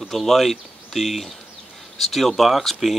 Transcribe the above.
With the light, the steel box beam.